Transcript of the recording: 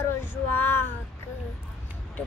O joacă.